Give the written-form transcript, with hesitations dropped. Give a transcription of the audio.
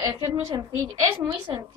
Es que es muy sencillo, es muy sencillo.